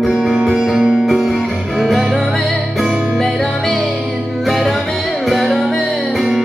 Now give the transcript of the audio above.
Let 'em in, let 'em in, let 'em in, let 'em in.